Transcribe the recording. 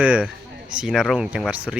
อศรีณรงค์ จังหวัดสุริ